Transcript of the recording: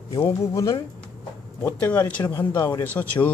이 부분을 못대가리처럼 한다고 해서 저.